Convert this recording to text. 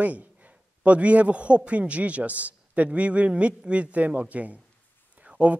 But we have hope in Jesus that we will meet with them again. Of